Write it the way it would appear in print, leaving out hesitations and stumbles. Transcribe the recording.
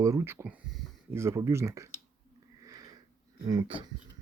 Ручку і запобіжник. От.